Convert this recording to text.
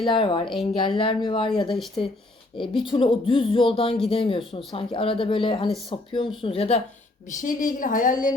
Var, engeller mi var ya da işte bir türlü o düz yoldan gidemiyorsunuz. Sanki arada böyle hani sapıyor musunuz ya da bir şeyle ilgili hayalleriniz